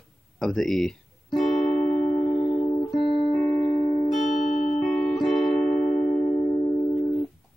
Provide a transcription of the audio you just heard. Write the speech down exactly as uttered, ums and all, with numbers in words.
of the E.